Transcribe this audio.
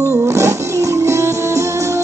ที่งา